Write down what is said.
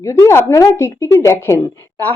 যদি আপনারা টিকটিকি দেখেন।